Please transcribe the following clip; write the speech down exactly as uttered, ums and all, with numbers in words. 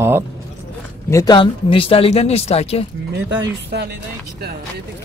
Hop. Metan nechtalikdan nechta, aka? Metan yuztalikdan ikkita.